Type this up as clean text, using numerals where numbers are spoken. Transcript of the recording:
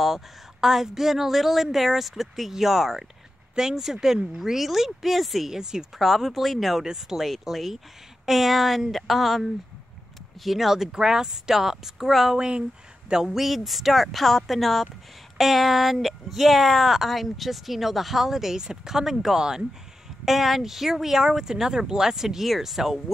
I've been a little embarrassed with the yard. Things have been really busy, as you've probably noticed lately. And, you know, the grass stops growing, the weeds start popping up. And yeah, I'm just, you know, the holidays have come and gone. And here we are with another blessed year. So